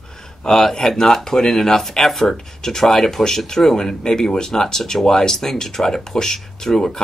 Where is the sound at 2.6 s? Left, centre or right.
Centre.